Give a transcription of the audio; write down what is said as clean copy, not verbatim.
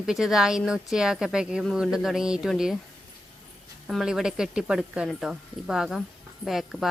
പ്പിച്ചതായി ഇന്ന് ഉച്ചയാക്കപ്പോഴേക്കും വീണ്ടും തുടങ്ങിയിട്ടുണ്ട്. നമ്മളിവിടെ കെട്ടിപ്പടുക്കുകയാണ് കേട്ടോ. ഈ ഭാഗം ബാക്ക്.